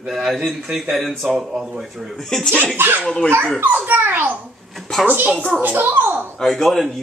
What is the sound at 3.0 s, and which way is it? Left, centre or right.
Speech, centre.